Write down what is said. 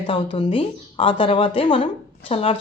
అవుతుంది. ఆ తర్వాతే మనం చల్లార్చు.